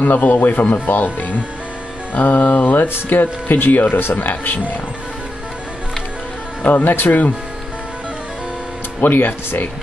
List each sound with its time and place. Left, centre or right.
0.0 s speech: left
2.1 s speech: left
6.6 s speech: left